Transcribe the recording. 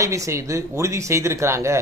ஆய்வு செய்து உறுதி செய்திருக்கிறாங்க.